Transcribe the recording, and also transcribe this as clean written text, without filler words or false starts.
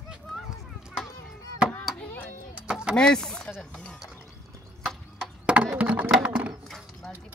Miss.